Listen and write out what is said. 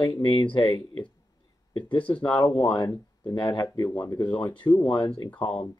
Link means, hey, if this is not a 1, then that has to be a 1 because there's only two ones in column